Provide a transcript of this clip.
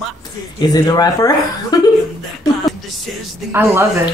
Is it a rapper? I love it.